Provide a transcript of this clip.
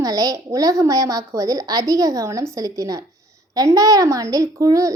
உலகமயமாக்குவதில் அதிக கவனம் செலுத்தினார். 2000 ஆண்டில் குழு.